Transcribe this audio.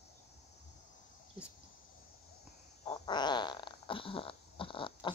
Just.